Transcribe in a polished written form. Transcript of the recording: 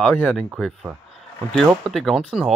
Bauherrin geholfen. Und die hat mir die ganzen